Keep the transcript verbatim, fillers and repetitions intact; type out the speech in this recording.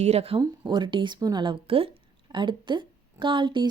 ஜீரகம் ஒரு டீஸ்பூன் அளவுக்கு, அடுத்து கால் டீ.